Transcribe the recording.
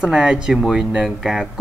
នាជាមួយនឹងការ